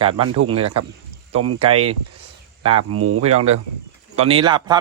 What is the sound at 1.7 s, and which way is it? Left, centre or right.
Speech, right.